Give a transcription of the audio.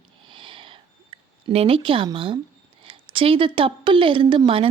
நினைக்காம செய்த தப்புல இருந்து மனம்.